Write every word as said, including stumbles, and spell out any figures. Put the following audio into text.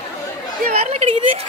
ஏன் வரல கிடைக்குது.